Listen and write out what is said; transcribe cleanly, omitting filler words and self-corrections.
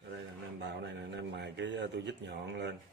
Ở đây là anh em bào này là anh em mài cái tua vít nhọn lên.